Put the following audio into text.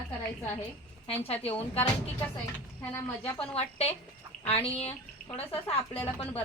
करायचं आहे ह्यांच्यात येऊन, कारण की कसं आहे, ह्यांना मजा पण वाटते आणि थोडंसं असं आपल्याला पण बरं.